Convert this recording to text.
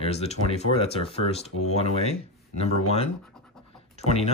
There's the 24. That's our first one away. Number 1, 29.